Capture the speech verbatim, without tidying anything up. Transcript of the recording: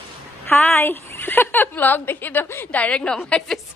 High, vlog দেখি একদম direct নমাইছে।